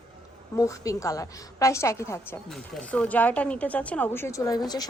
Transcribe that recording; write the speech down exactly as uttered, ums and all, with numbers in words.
Move pink colour, প্রাইসটা একই থাকছে। তো যারা নিতে চাচ্ছেন অবশ্যই চলে আসবেন।